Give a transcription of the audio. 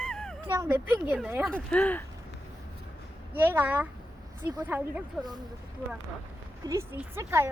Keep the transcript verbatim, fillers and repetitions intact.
그냥 내팽개네요. 얘가 지구 자기장처럼 이렇게 돌아서 그릴 수 있을까요?